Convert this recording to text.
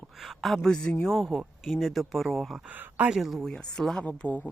А без нього і не до порога. Алілуя, слава Богу!